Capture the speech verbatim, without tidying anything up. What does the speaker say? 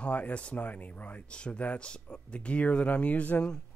S ninety, right? So that's the gear that I'm using.